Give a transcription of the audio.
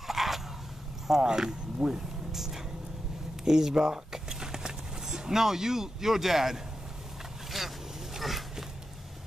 I win. He's back. No, you're dead.